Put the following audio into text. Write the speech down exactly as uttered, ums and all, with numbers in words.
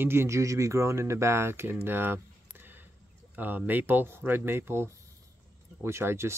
Indian jujube grown in the back, and uh, uh, maple, red maple, which I just